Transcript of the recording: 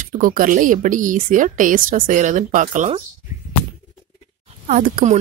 குக்கரில் எப்படி ஈஸியாக டேஸ்ட்டாக செய்கிறதுன்னு பார்க்கலாம். அதுக்கு